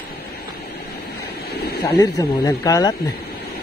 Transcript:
चालीर जमवल्यान कळलाच नाही.